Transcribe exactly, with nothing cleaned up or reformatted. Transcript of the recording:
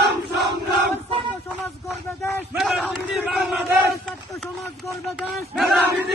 সংগ্রাম। ছাত্র সমাজ গড়বে দেশ, মেধাবৃত্তি বাংলাদেশ। ছাত্র সমাজ গড়বে দেশ। মেধাবৃত্তি।